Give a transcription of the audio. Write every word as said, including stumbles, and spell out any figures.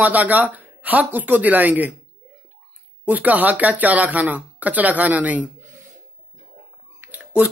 माता का हक उसको दिलाएंगे। उसका हक है चारा खाना, कचरा खाना नहीं। उस।